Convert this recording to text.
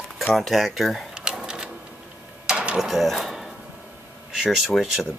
Contactor with the sure switch so the